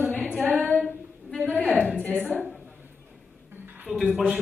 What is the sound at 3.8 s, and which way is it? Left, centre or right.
Speech, centre.